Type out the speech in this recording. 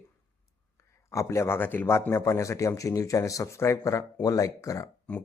आपल्या भागातील बातम्या पाहण्यासाठी आमचे news channel subscribe करा व लाईक करा.